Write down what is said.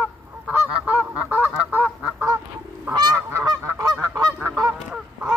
(no speech)